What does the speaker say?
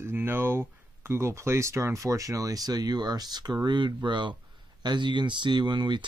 No Google Play Store, unfortunately, so you are screwed, bro. As you can see, when we